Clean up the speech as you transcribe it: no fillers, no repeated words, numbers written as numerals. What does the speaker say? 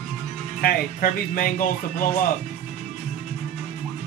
Hey, Kirby's main goal is to blow up.